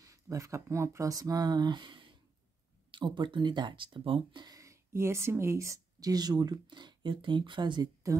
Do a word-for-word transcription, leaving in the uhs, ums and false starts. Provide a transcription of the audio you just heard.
Vai ficar pra uma próxima oportunidade, tá bom? E esse mês de julho, eu tenho que fazer tanto.